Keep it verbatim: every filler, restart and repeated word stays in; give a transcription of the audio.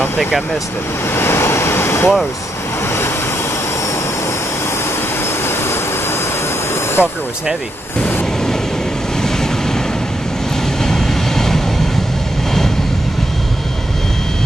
Don't think I missed it. Close. Fucker was heavy.